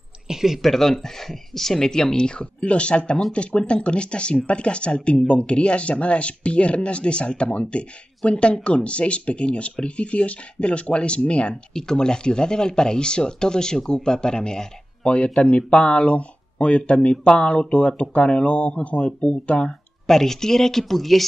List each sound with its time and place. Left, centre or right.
0.3 s a sound: centre
0.6 s speech: centre
15.0 s speech: left
20.1 s speech: centre